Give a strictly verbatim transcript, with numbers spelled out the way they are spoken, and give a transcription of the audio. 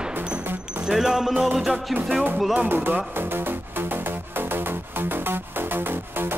Selamını alacak kimse yok mu lan burada?